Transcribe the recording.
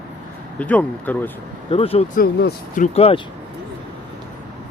Идем, короче. Короче, оце у нас трюкач.